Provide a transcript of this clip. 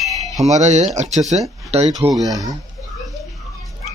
हमारा ये अच्छे से टाइट हो गया है।